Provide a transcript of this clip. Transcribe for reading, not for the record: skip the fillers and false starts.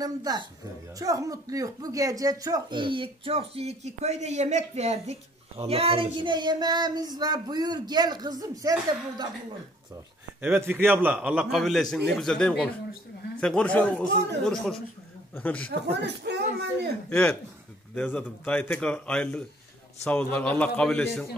Yanımda. Çok mutluyuz bu gece. Çok iyiyik, çok iyi ki köyde yemek verdik. Yarın Allah kabul etsin. yine yemeğimiz var. Buyur gel kızım, sen de burada bulun. Sağ ol. Evet Fikri abla, Allah kabul etsin. Ne güzel değil mi konuş? Sen konuş, konuş, konuş. Ya konuşmuyorum hani. Evet. Nevzat'ım dayı tekrar hayırlı sağ olun. Allah kabul etsin.